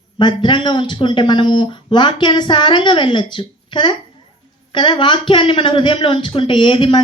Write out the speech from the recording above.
భద్రంగా ఉంచుకుంటే మనము వాక్యానుసారంగా వెళ్ళొచ్చు కదా. కదా వాక్యాన్ని మన హృదయంలో ఉంచుకుంటే ఏది.